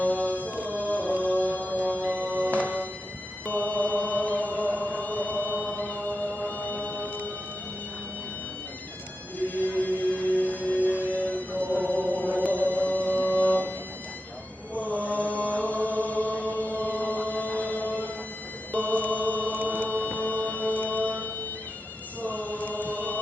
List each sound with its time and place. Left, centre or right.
0.0 s music: left
2.6 s music: right
3.4 s chant: left
5.7 s music: left
9.4 s music: left
11.6 s a sound: right
11.9 s music: left
15.0 s chant: left
19.5 s music: right
19.8 s music: left
22.2 s chant: left